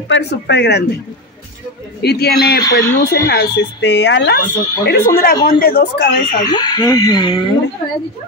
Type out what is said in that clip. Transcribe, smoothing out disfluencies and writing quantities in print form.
Súper, súper grande. Y tiene, pues, luz en las alas. Eres un dragón de dos cabezas, ¿no?